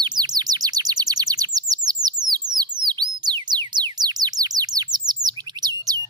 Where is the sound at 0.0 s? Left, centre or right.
Centre.